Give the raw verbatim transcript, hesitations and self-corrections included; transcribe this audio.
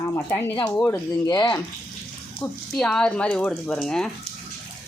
ஆமாம், தண்ணி தான் ஓடுது இங்கே. குட்டி ஆறு மாதிரி ஓடுது பாருங்கள்.